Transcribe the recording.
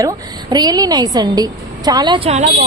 Really nice అండి, చాలా చాలా.